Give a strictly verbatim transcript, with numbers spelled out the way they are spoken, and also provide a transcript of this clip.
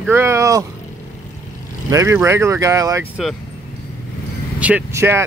Grill. Maybe regular guy likes to chit chat.